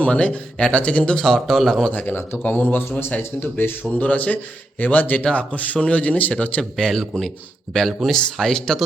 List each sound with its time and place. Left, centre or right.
0.0 s speech: left; by 1.9 s centre
1.9 s a man's voice: left
3.9 s speech: left
6.6 s a man's voice: centre